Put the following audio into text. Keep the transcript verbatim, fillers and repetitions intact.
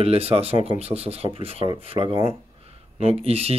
Le laisser à cent, comme ça, ça sera plus flagrant. Donc ici,